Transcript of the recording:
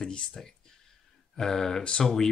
Steady state. So we